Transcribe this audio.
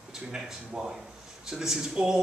between x and y. So this is all